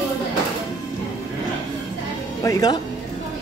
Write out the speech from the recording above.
What you got?